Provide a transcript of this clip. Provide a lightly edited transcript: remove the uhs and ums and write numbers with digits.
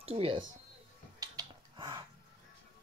Tu jest.